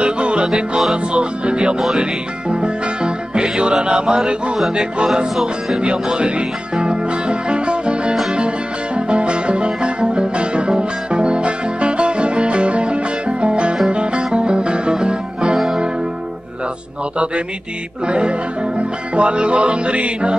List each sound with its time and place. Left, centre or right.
0.0 s music: right
1.1 s speech: right
2.5 s music: right
4.7 s speech: right
8.9 s music: right
18.0 s music: right